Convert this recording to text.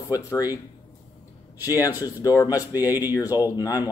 4'3". She answers the door, must be 80 years old, and I'm